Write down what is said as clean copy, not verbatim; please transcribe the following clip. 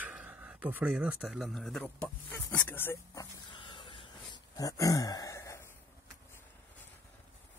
På flera ställen när det droppar. Jag ska se.